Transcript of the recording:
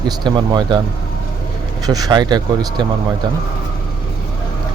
ইজতেমার ময়দান, 160 acre ইজতেমার ময়দান।